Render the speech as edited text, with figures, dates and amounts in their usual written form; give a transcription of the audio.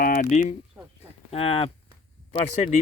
ডিম পারছে, ডিম।